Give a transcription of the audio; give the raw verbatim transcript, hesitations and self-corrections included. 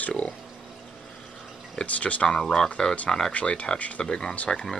Stool. It's just on a rock though, it's not actually attached to the big one, so I can move.